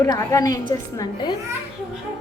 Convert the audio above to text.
రాగానే ఏం చేస్తుందంటే.